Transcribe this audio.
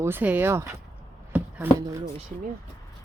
오세요. 다음에 놀러 오시면.